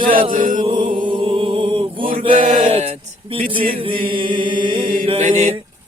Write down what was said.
Harcadı bu gurbet, bitirdi beni.